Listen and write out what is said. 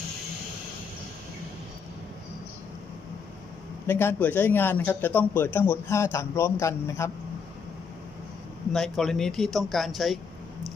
ในการเปิดใช้งานนะครับ จะต้องเปิดทั้งหมด 5 ถังพร้อมกันนะครับ ในกรณีที่ต้องการใช้